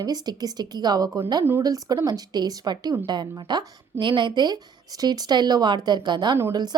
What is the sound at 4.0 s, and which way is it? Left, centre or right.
Speech, right.